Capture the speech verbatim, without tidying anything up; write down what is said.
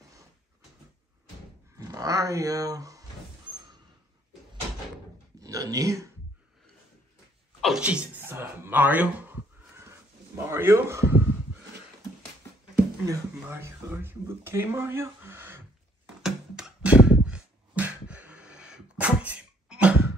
Mario. Nani? Oh, Jesus. Uh, Mario? Mario? No, Mario, are you okay, Mario? Crazy.